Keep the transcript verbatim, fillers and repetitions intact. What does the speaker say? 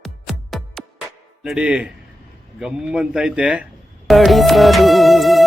Already ಗಮ್ಮಂತೈತೆ. ಪಡಿಸಲು.